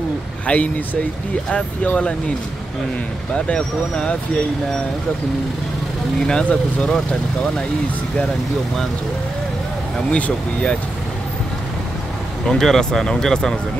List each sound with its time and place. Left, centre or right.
0.5 s speech: left
2.0 s speech: left
3.4 s speech: left
6.2 s speech: centre
10.1 s speech: left
12.4 s speech: centre